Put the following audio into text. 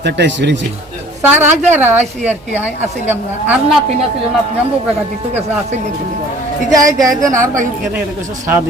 একটা স্প্রিং ছিল। স্যার আজ আর আইসি আর কি, আসিলাম না আর নাতিন আসিল, নাতিন বকরা দিতে গেছে আসিল। এই যায় যায় আর বাকি। এখানে।